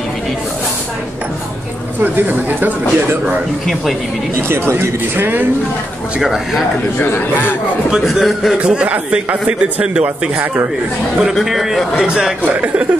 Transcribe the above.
DVD drive. I thought it did have it does have a DVD drive. You can't play DVDs. You can't play DVDs. You can, but you got to hack it to do it. But I think Nintendo. I think hacker. But apparently, exactly.